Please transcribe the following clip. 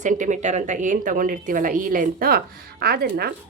Centimetre ಅಂತ ಏನು ತೊಗೊಂಡಿರ್ತೀವಲ್ಲ ಈ ಲೆಂತ್, ಅದನ್ನು.